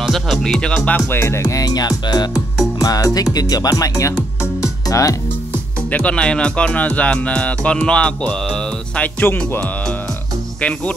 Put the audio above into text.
Nó rất hợp lý cho các bác về để nghe nhạc mà thích cái kiểu bass mạnh nhá. Đấy. Đấy, con này là con dàn con loa của size chung của Kenwood.